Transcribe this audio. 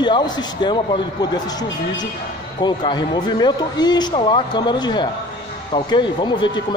Criar um sistema para ele poder assistir o vídeo com o carro em movimento e instalar a câmera de ré. Tá ok? Vamos ver aqui como